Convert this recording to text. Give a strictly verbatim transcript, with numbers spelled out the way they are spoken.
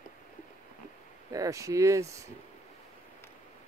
There she is.